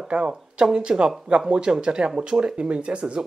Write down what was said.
Cao. Trong những trường hợp gặp môi trường chật hẹp một chút ấy, thì mình sẽ sử dụng.